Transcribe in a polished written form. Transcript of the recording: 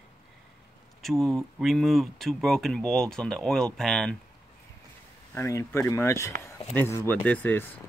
To remove two broken bolts on the oil pan. I mean, pretty much this is what this is.